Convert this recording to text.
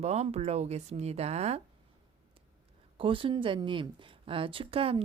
한번 불러오겠습니다. 고순자님, 축하합니다.